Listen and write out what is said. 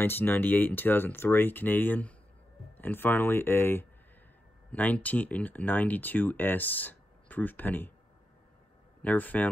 1998 and 2003 Canadian. And finally a 1992 S proof penny. Never found.